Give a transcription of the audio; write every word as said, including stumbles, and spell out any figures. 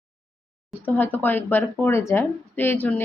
তো হয়তো কয়েকবার পড়ে যায়, তো এই জন্য।